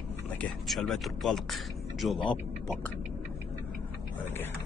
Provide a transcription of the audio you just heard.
Мынакей, түшө албай туруп калдык. Жол аппак. Мынакей.